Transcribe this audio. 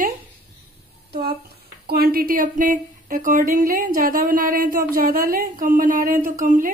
तो आप क्वांटिटी अपने अकॉर्डिंग लें, ज़्यादा बना रहे हैं तो आप ज़्यादा लें, कम बना रहे हैं तो कम लें।